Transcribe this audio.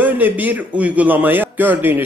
Böyle bir uygulamaya gördüğünüz.